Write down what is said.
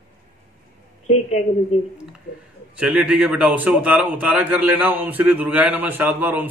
ठीक है गुरुजी। चलिए ठीक है बेटा, उससे उतारा उतारा कर लेना। ओम श्री दुर्गाय नमः 7 बार, ओम।